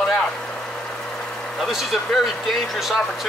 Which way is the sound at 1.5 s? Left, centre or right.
Centre.